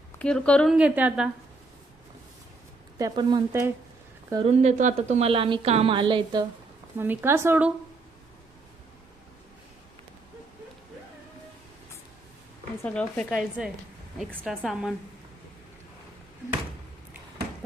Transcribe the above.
करून घेते आता. त्या पण म्हणते करून देतो आता तुम्हाला आम्ही, काम आलंय तर मग मी का सोडू. हे सगळं फेकायचं आहे एक्स्ट्रा सामान.